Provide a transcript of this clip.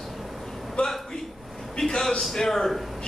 But because they're